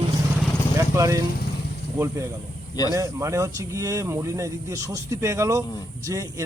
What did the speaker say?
McLaren গোল পেয়ে গেল। মানে হচ্ছে গিয়ে মলিনা এদিক দিয়ে স্বস্তি পেয়ে গেল যে।